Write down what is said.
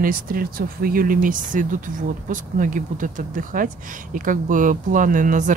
Из стрельцов в июле месяце идут в отпуск, многие будут отдыхать, и как бы планы на